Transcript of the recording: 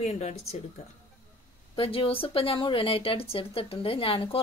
വീണ്ടും അടിച്ചെടുക്കുക. ഇപ്പോൾ ജ്യൂസ് ഇപ്പം ഞാൻ മുഴുവനായിട്ട് അടിച്ചെടുത്തിട്ടുണ്ട്. ഞാൻ